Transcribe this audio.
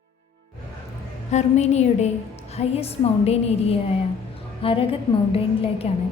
അർമേനിയയുടെ highest mountain ഏരിയയായ അരഗത് മൗണ്ടെയിനിലേക്കാണ്